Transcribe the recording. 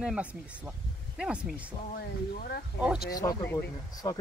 Nema smisla. Nema smisla. Ovo je i orah. Svake godine. Svake.